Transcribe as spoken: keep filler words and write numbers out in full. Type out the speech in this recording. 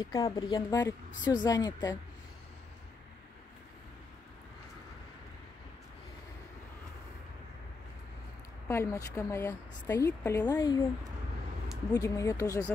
Декабрь, январь, все занято. Пальмочка моя стоит, полила ее. Будем ее тоже.